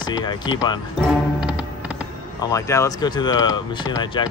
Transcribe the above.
See, I keep on. I'm like, Dad, let's go to the machine that Jack